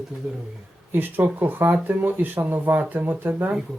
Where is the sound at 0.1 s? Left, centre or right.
Right.